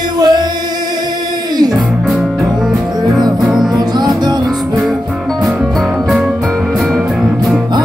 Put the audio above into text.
Way. Don't care how much I gotta spend.